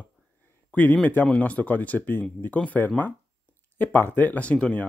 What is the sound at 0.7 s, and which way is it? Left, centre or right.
Speech, left.